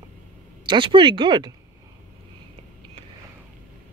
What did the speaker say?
That's pretty good.